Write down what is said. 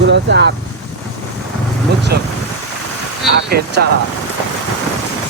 এগুলো হচ্ছে আখ, বুঝছো? আখের চারা।